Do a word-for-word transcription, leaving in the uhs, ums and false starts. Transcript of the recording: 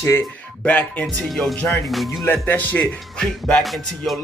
Shit back into your journey, when you let that shit creep back into your